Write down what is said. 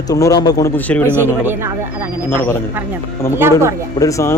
90-ാം പക്കമാണ് പുതുശ്ശേരി പടി എന്നാണ് അതങ്ങനെ എന്നാണ് പറഞ്ഞത്. പറഞ്ഞത്. അപ്പോൾ നമുക്കിവിടെ ഒരു സാധനം.